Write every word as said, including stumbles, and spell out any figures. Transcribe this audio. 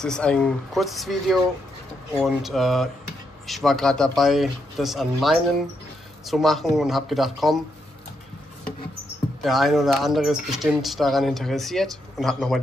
Es ist ein kurzes Video und äh, ich war gerade dabei, das an meinen zu machen und habe gedacht, komm, der eine oder andere ist bestimmt daran interessiert und habe nochmal